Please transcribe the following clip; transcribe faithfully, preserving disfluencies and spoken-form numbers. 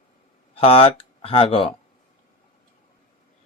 ফাক হাগ।